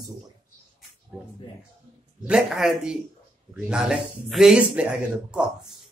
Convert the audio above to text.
Black ꯍꯥꯏꯔꯗꯤ ꯂꯥꯜꯂꯦ, greyish black ꯍꯥꯏꯒꯗꯕ ꯀꯣ.